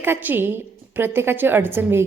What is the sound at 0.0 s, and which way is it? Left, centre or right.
A woman's voice, right.